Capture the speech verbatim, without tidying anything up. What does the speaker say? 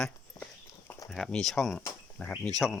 นะครับ มีช่องนะครับ มีช่อง